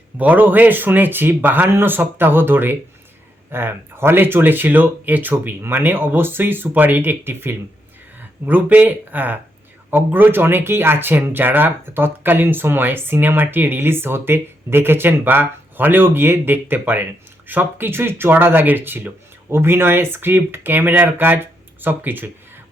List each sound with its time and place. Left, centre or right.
0.2 s speech: right